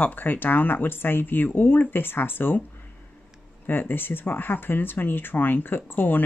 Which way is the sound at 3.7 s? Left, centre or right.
Left.